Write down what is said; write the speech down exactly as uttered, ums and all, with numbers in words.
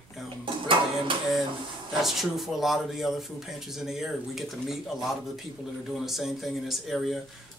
Um, really, and, and that's true for a lot of the other food pantries in the area. We get to meet a lot of the people that are doing the same thing in this area.